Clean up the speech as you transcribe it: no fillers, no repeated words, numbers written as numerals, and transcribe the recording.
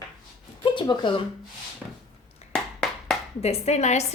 Peki bakalım. Deste enerjisi.